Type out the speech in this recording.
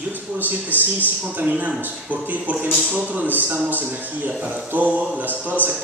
Yo te puedo decir que sí, sí contaminamos. ¿Por qué? Porque nosotros necesitamos energía para todas las actividades.